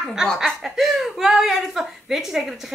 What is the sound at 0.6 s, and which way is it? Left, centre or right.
A woman's voice, centre.